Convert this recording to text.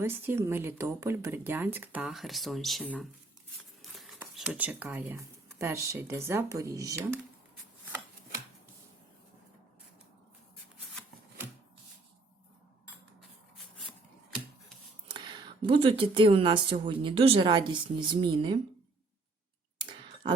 Області, Мелітополь, Бердянськ та Херсонщина. Що чекає? Перше йде Запоріжжя. Будуть іти у нас сьогодні дуже радісні зміни.